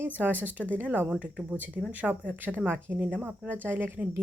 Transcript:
Soya সসটা দিলে লবণটা একটু বুঝে দিবেন। সব একসাথে মাখিয়ে নিলাম। আপনারা চাইলে এখানে